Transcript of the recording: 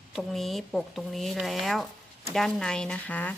ตรงนี้ปกตรงนี้แล้วด้านในนะคะ